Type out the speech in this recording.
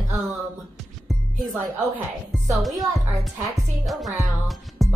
He's like, okay. So we like are taxiing around.